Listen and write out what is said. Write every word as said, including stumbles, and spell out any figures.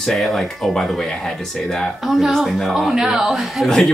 Say it like, oh, by the way, I had to say that. Oh no! Thing that oh no! Like.